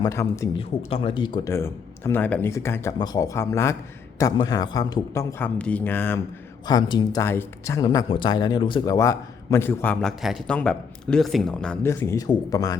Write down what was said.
มาทำสิ่งที่ถูกต้องและดีกว่าเดิมทำนายแบบนี้คือการกลับมาขอความรัก กลับมาหาความถูกต้องความดีงาม ความจริงใจชั่งน้ำหนักหัวใจแล้วเนี่ยรู้สึกแล้วว่ามันคือความรักแท้ที่ต้องแบบเลือกสิ่งเหล่านั้น เลือกสิ่งที่ถูกประมาณ